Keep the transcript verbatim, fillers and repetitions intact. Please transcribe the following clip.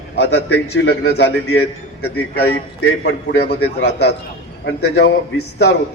आता त्यांची लग्न झालेली आहेत, कधी काही ते पण पुण्यामध्येच राहतात आणि त्याच्यावर विस्तार होतो.